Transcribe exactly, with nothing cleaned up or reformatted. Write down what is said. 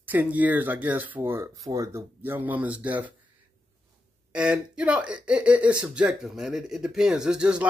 ten years, I guess, for, for the young woman's death. And, you know, it, it, it's subjective, man. It, it depends. It's just like